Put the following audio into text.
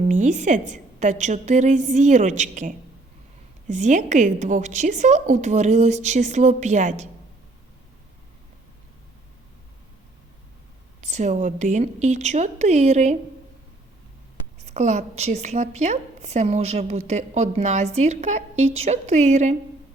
Місяць та 4 зірочки. З яких двох чисел утворилось число 5? Це 1 і 4. Склад числа 5 – це може бути одна зірка і 4.